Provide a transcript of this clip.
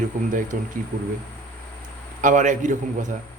এরকম দেয় তখন কী করবে? আবার একই রকম কথা।